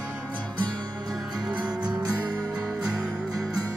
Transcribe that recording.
(no speech)